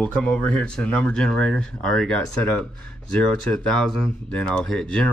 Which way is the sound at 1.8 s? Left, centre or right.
Centre.